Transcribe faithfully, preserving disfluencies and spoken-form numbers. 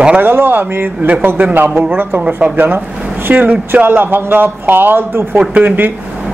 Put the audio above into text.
ধরা গেল, আমি লেখকদের নাম বলবো না, তোমরা সব জানো, সে লুচ্চা লাফাঙ্গা ফালতু ফোর টোয়েন্টি।